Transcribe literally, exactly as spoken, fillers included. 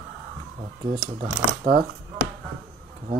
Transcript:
Oke, sudah rata. Sekarang